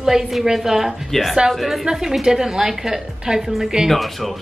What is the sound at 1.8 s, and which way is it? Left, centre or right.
A woman's voice, centre.